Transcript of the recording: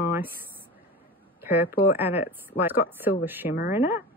Nice purple, and it's like got silver shimmer in it.